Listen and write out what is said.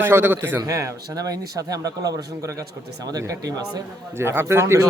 সহায়তা করতেছেন? হ্যাঁ, সেনাবাহিনীর সাথে আমরা কোলাবোরেশন করে কাজ করতেছি। আমাদের একটা টিম আছে। জি, আপনাদের টিম।